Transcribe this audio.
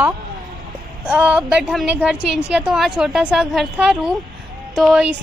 But हमने घर change किया तो वहाँ छोटा सा घर था रूम, तो।